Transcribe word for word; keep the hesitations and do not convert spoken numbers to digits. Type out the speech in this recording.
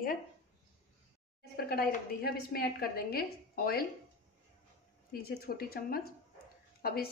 है। इस पर कढ़ाई रख दी है। अब इसमें ऐड कर देंगे ऑयल तीन से छोटी चम्मच। अब इस।